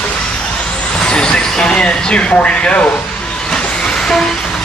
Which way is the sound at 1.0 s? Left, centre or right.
Left.